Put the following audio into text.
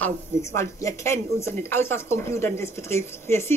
Überhaupt nichts, weil wir kennen uns nicht aus, was Computern das betrifft. Wir sind